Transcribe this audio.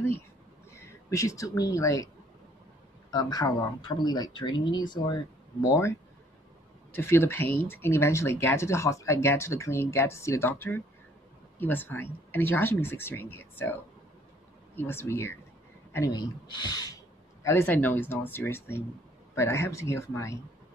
Relief. Which is took me like how long? Probably like 30 minutes or more to feel the pain and eventually get to the hospital, get to the clinic, get to see the doctor. It was fine. And they charged me 6 ringgit, so it was weird. Anyway, at least I know it's not a serious thing, but I have to take care of my